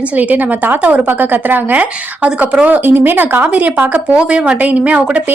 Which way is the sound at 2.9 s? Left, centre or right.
Right.